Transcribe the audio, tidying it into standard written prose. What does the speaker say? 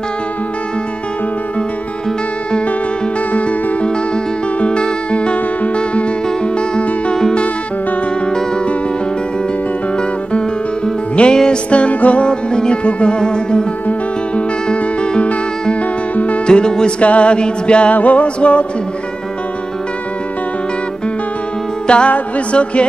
Nie jestem godny, niepogodo, tylu błyskawic biało-złotych, tak wysokie.